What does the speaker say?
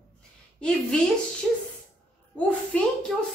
E vistes o fim que o